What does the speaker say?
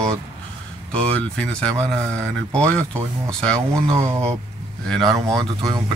Todo el fin de semana en el podio, estuvimos segundo, en algún momento estuvimos.